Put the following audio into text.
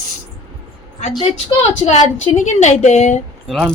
అది తెచ్చుకోవచ్చు, అది చినిగింది అయితే. ఇలా.